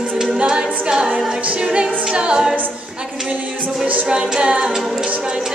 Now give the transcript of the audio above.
In the night sky like shooting stars. I could really use a wish right now, wish right now.